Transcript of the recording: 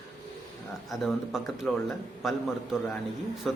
அதை வந்து பக்கத்தில் உள்ள பல் மருத்துவர் அணுகி.